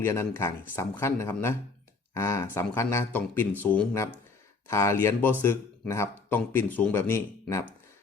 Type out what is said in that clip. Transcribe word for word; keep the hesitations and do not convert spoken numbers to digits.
เหรียญด้านข้างนี่สำคัญนะครับนะ อ่าสำคัญนะต้องปิ้นสูงนะครับถ้าเหรียญบ่สึกนะครับ ต้องปิ้นสูงแบบนี้นะครับ